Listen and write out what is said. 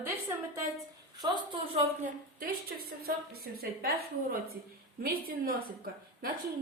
Народився митець 6 жовтня 1781 році в місті Носівка на.